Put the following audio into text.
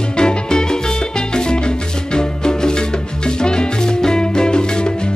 (no speech)